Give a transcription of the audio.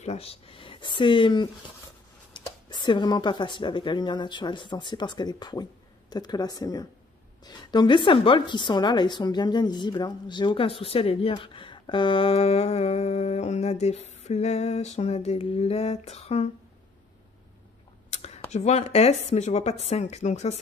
Flash. C'est vraiment pas facile avec la lumière naturelle ces temps-ci parce qu'elle est pourrie. Peut-être que là, c'est mieux. Donc, les symboles qui sont là, là, ils sont bien, bien lisibles. Hein. J'ai aucun souci à les lire. On a des flèches, on a des lettres. Je vois un S, mais je vois pas de 5. Donc ça, c'est